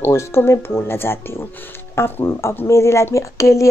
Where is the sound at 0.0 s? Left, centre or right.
Left.